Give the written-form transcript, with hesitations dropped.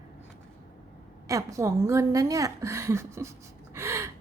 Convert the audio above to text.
แอบห่วงเงินนะเนี่ย